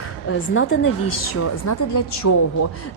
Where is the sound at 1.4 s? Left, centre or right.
Left.